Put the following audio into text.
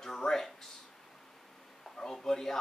Directs. Our old buddy Al.